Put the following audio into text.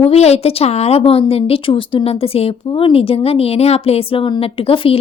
Movie అయితే చాలా బాగుందండి. చూస్తున్నంతసేపు నిజంగా నేనే ఆ ప్లేస్లో ఉన్నట్టుగా ఫీల్.